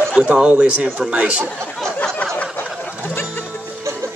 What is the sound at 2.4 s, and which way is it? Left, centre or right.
Music, left.